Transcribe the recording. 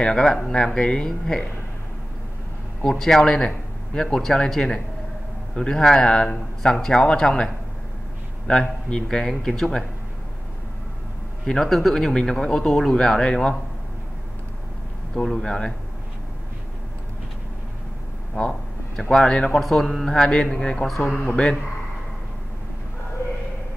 Là các bạn làm cái hệ cột treo lên này, nhất cột treo lên trên này. Hướng thứ hai là giằng chéo vào trong này. Đây, nhìn cái kiến trúc này thì nó tương tự như mình, nó có cái ô tô lùi vào đây đúng không? Ô tô lùi vào đây. Đó, chẳng qua là đây nó console hai bên, đây console một bên.